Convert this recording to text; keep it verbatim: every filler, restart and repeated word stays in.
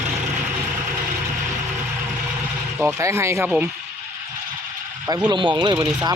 ตอกไถไฮครับผม ไปพูดละมองเลยวันนี้สาม